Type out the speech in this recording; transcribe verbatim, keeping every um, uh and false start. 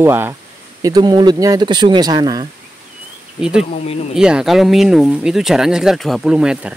Goa itu mulutnya itu ke sungai sana. Itu mau minum. Iya, kalau minum itu jaraknya sekitar dua puluh meter.